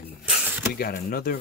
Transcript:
We got another